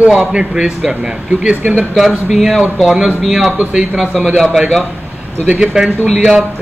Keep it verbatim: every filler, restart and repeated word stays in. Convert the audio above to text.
आपने ट्रेस करना है क्योंकि इसके अंदर कर्व्स भी हैं और कॉर्नर्स भी हैं, आपको सही तरह समझ आ पाएगा। तो देखिए पेन टूल लिया।